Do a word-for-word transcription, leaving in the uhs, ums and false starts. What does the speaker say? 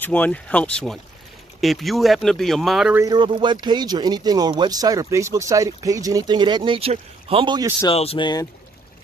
One helps one. If you happen to be a moderator of a web page or anything, or website or Facebook site page, anything of that nature, humble yourselves, man.